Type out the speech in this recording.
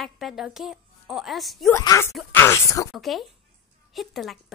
Like button, okay? Or else you ass, okay? Hit the like button.